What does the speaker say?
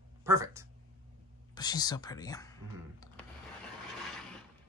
Perfect. But she's so pretty. Mm-hmm.